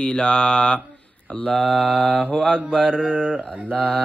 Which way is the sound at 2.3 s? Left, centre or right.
Centre.